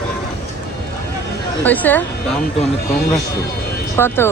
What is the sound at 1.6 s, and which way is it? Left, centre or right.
Speech, centre.